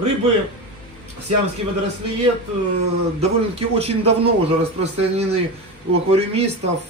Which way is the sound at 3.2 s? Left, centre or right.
Centre.